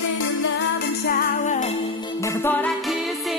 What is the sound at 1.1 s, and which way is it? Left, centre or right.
Music, left.